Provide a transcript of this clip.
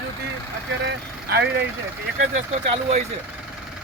બાજુથી અત્યારે આવી રહી છે કે એક જ રસ્તો ચાલુ હોય છે.